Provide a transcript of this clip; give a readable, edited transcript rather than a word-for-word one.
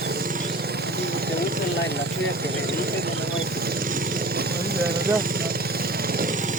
Te usa la suya que le dije, no.